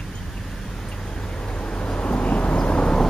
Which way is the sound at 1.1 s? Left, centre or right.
Left.